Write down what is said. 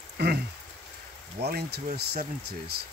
Well into her 70s.